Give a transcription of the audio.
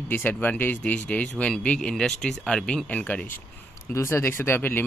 Disadvantage these days when big industries are being encouraged. दूसरा देख सकते हैं यहाँ पे।